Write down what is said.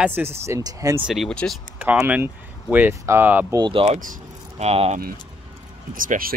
Has this intensity, which is common with bulldogs, especially.